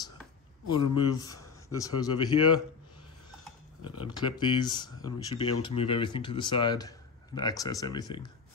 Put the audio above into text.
We'll remove this hose over here and unclip these, and we should be able to move everything to the side and access everything.